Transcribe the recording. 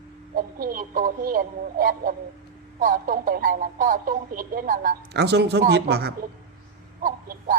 อันที่ตัวที่อันแอดอันพ่อส่งไปให้นั่นพ่อส่งผิดเด้นั่นน่ะ เอาส่งผิดบ่ครับ ส่งผิดจ้ะ